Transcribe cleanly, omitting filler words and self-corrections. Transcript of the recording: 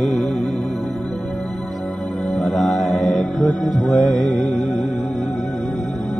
But I couldn't wait.